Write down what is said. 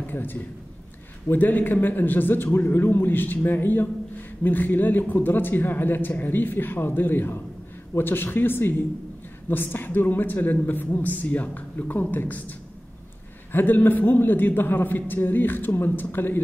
حركاته، وذلك ما أنجزته العلوم الاجتماعية من خلال قدرتها على تعريف حاضرها وتشخيصه. نستحضر مثلا مفهوم السياق، le contexte، هذا المفهوم الذي ظهر في التاريخ ثم انتقل إلى.